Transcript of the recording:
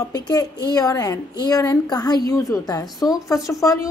Topic है ए और N. ए और एन कहाँ यूज होता है? So first of all you